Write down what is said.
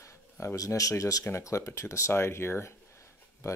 I was initially just going to clip it to the side here, but